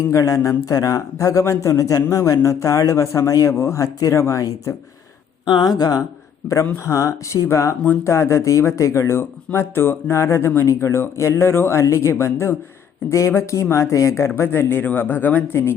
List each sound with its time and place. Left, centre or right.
0.1 s speech: left
5.5 s speech: left
6.7 s speech: left